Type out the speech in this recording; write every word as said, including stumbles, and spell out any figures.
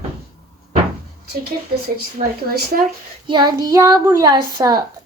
Ceket de seçtim arkadaşlar. Yani yağmur yağarsa.